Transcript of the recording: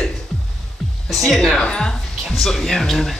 I see it now. Yeah. So, yeah, man.